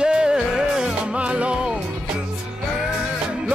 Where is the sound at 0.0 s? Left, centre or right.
Centre.